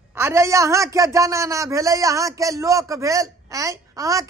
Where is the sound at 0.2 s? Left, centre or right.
Centre.